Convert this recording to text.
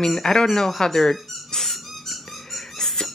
I mean, I don't know how they're